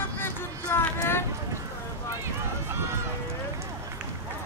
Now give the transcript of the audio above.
Pigeon driving.